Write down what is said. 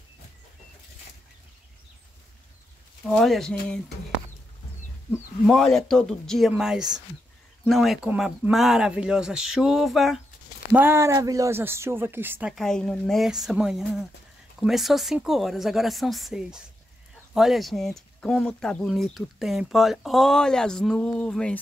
Olha, gente, molha todo dia, mas não é como a maravilhosa chuva. Maravilhosa chuva que está caindo nessa manhã. Começou 5 horas, agora são 6. Olha, gente, como tá bonito o tempo. Olha, olha as nuvens.